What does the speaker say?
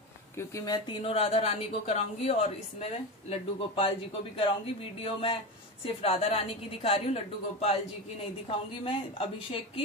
क्योंकि मैं तीनों राधा रानी को कराऊंगी और इसमें मैं लड्डू गोपाल जी को भी कराऊंगी। वीडियो में सिर्फ राधा रानी की दिखा रही हूँ, लड्डू गोपाल जी की नहीं दिखाऊंगी मैं अभिषेक की।